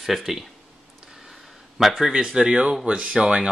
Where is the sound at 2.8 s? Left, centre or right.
Right.